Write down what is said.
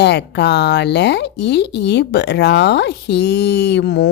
கால இப்ராஹீமு.